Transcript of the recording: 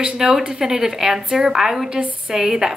There's no definitive answer. I would just say that